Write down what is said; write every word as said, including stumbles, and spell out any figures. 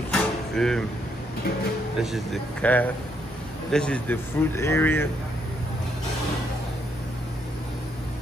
You feel me? This is the calf. This is the fruit area.